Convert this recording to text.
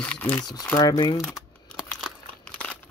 And subscribing.